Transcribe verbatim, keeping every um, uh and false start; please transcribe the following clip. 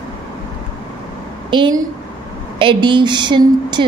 In addition to.